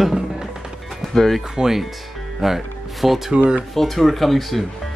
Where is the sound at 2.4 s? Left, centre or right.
Centre.